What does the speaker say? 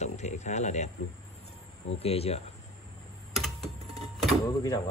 Tổng thể khá là đẹp luôn. Ok chưa? Đối với cái dòng.